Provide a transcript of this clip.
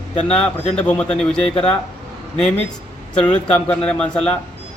त्यांना प्रचंड बहुमताने विजयी करा. नेहमीच चळवळीत काम करणाऱ्या माणसाला.